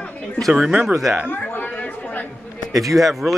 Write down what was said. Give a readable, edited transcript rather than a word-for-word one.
So remember that. If you have really